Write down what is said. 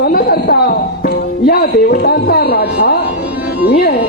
न करता या देवतांचा राजा मी आहे.